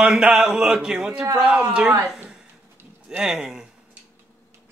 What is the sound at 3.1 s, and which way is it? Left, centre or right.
Speech, centre.